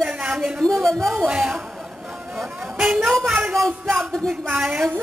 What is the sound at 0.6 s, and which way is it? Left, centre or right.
Speech, centre.